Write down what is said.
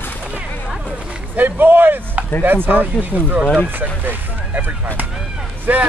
Hey boys! That's Take some practice how you need to throw it down swings, buddy. to second base every time. Sam.